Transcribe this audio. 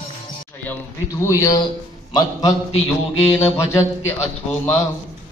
विधूय मद्भक्ति योगेन भजत्य अथो मां।